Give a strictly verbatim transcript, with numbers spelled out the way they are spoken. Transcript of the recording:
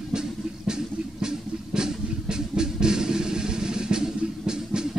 (no speech)